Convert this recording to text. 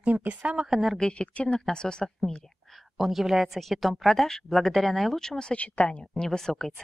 Одним из самых энергоэффективных насосов в мире. Он является хитом продаж благодаря наилучшему сочетанию невысокой цены.